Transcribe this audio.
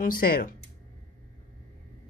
Un 0.